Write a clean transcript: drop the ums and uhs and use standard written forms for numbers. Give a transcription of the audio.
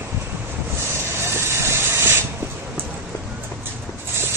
(no speech)